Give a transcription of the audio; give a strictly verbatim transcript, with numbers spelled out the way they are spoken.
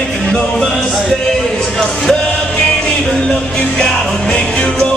Making no mistakes. Luck ain't even luck, you gotta make your own.